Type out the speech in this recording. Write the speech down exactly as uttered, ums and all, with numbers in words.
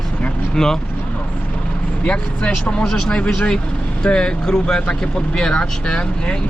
Nie? No. Jak chcesz, to możesz najwyżej te grube takie podbierać, te, nie? I